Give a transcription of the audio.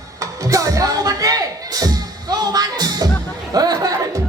เจาะยาง สู้มันดิ สู้มัน เฮ้ย